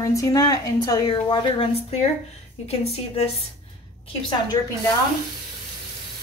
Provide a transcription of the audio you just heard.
Rinsing that until your water runs clear. You can see this keeps on dripping down.